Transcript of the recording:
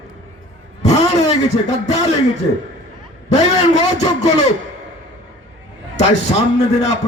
ভাঁড় হয়ে গেছে, গাদ্দার হয়ে গেছে, দেখবেন অযোগ্য লোক। তাই সামনে দিনে।